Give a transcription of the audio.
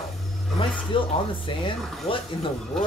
Am I still on the sand? What in the world?